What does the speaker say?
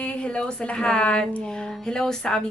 Hello sa lahat. Hello sa aming